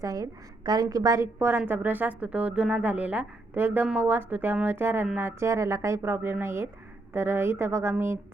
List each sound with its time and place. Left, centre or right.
0.0 s a woman's voice: right
1.2 s a woman's voice: right
5.5 s speech: right